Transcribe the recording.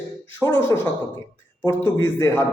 1600 শতকে পর্তুগিজদের হাত।